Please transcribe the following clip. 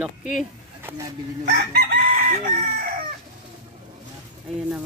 Laki. Ayan. Ayan na.